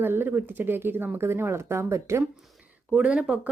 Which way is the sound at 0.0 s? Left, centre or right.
Right.